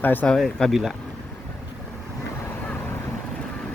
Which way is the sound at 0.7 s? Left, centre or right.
Centre.